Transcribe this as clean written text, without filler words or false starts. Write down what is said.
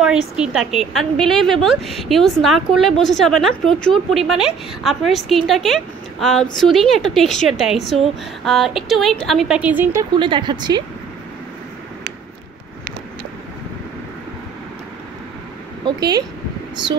স্কিনটাকে। Unbelievable, use না করলে বোঝা যাবে না, প্রচুর পরিমাণে আপনার স্কিনটাকে সুদিং একটা টেক্সচার দেয়। সো একটু ওয়েট, আমি প্যাকেজিংটা খুলে দেখাচ্ছি। ওকে, সো